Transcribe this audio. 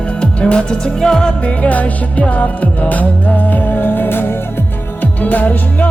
ไม่ว่าเธอจะงอนไม่ไงฉันยอมตลอดเลย เวลาที่ฉันง